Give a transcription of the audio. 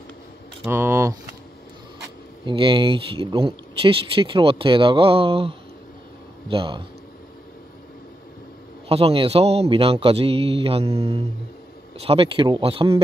이게 77kW에다가 자, 화성에서 밀양까지 한 400km,